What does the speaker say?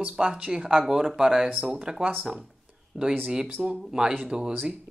Vamos partir agora para essa outra equação. 2y mais 12